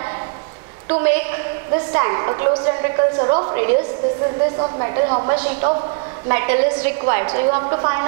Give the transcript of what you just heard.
To make this tank, a closed cylindrical sphere of radius this is this of metal, how much sheet of metal is required? So you have to find